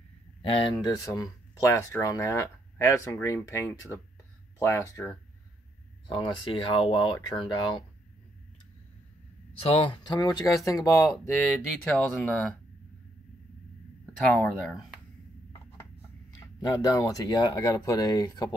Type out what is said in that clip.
And there's some plaster on that. I added some green paint to the plaster. So I'm going to see how well it turned out. So tell me what you guys think about the details in the tower there. Not done with it yet. I got to put a couple